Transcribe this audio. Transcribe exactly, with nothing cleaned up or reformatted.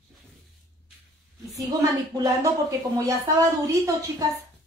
Y sigo manipulando porque como ya estaba durito, chicas.